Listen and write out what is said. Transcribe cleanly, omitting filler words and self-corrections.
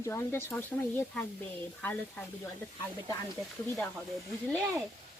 জলটা সবসময় ইয়ে থাকবে, ভালো থাকবে, জলটা থাকবে, টানতে সুবিধা হবে, বুঝলে?